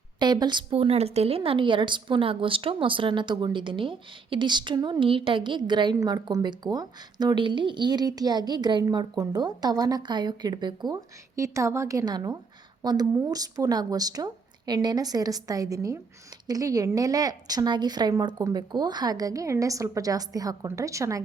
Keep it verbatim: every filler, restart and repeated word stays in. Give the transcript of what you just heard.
Table spoon ಅಳತೆಯಲ್ಲಿ ನಾನು ಎರಡು ಸ್ಪೂನ್ ಆಗುವಷ್ಟು ಮೊಸರನ್ನ ತೊಗೊಂಡಿದ್ದೀನಿ. ಇದಿಷ್ಟನ್ನು ನೀಟಾಗಿ ಗ್ರೈಂಡ್ ಮಾಡ್ಕೊಬೇಕು. ನೋಡಿ, ಇಲ್ಲಿ ಈ ರೀತಿಯಾಗಿ ಗ್ರೈಂಡ್ ಮಾಡಿಕೊಂಡು ತವಾನ ಕಾಯೋಕ್ಕಿಡಬೇಕು. ಈ ತವಾಗೆ ನಾನು ಒಂದು ಮೂರು ಸ್ಪೂನ್ ಆಗುವಷ್ಟು ಎಣ್ಣೆನ ಸೇರಿಸ್ತಾ ಇದ್ದೀನಿ. ಇಲ್ಲಿ ಎಣ್ಣೆಲೇ ಚೆನ್ನಾಗಿ ಫ್ರೈ ಮಾಡ್ಕೊಬೇಕು, ಹಾಗಾಗಿ ಎಣ್ಣೆ ಸ್ವಲ್ಪ ಜಾಸ್ತಿ ಹಾಕ್ಕೊಂಡ್ರೆ ಚೆನ್ನಾಗಿ.